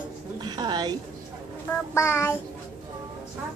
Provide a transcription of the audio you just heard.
Hi. Bye-bye.